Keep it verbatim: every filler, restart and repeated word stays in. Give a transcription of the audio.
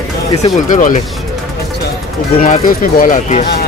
इसे बोलते हैं रॉलेट। अच्छा। वो घुमाते हैं, उसमें बॉल आती है।